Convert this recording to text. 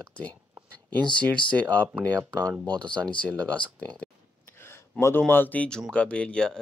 सकते हैं। इन सीड्स से आप नया प्लांट बहुत आसानी से लगा सकते हैं। मधुमालती, झुमका बेल या